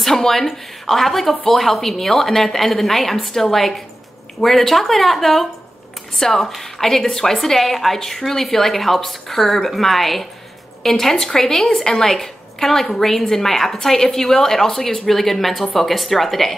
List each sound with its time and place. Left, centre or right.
0.0 s a woman's voice: centre